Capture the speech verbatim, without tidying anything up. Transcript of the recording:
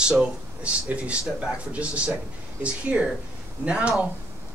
So if you step back for just a second, is here now.